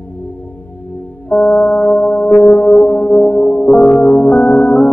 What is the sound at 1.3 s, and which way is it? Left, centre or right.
Music, left.